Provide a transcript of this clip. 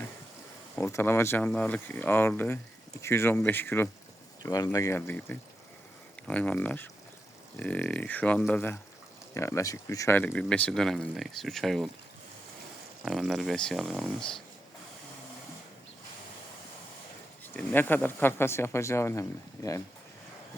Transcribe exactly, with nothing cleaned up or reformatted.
Ortalama canlı ağırlık ağırlığı iki yüz on beş kilo civarında geldiydi hayvanlar. Ee, şu anda da yaklaşık üç aylık bir besi dönemindeyiz. üç ay oldu hayvanları besiye almamız. İşte ne kadar karkas yapacağı önemli. Yani.